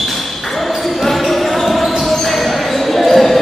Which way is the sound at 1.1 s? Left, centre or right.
Centre.